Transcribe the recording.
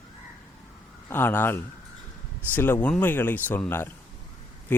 ஆனால் சில உண்மைகளை சொன்னார்.